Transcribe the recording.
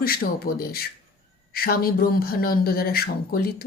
রামকৃষ্ণ উপদেশ, স্বামী ব্রহ্মানন্দ দ্বারা সংকলিত।